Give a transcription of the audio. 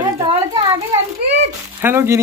दौड़ के आ गई अंकित। हेलो गिनी।